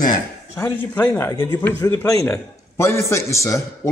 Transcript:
There. So how did you plane that again? Did you put it through the planer? Planer thicknesser.